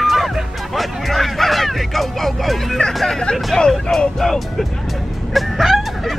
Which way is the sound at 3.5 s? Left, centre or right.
Left.